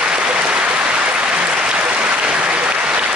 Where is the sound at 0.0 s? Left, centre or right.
Right.